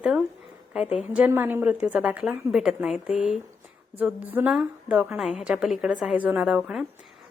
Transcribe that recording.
तर काय ते जन्म आणि मृत्यूचा दाखला भेटत नाही. ते जो जुना दवाखाना आहे, ह्याच्या पलीकडेच आहे जुना दवाखाना.